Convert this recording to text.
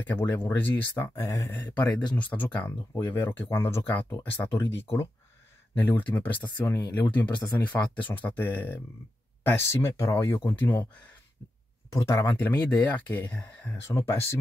Perché volevo un regista, Paredes non sta giocando. Poi è vero che quando ha giocato è stato ridicolo, nelle ultime prestazioni, le ultime prestazioni fatte sono state pessime, però io continuo a portare avanti la mia idea che sono pessime.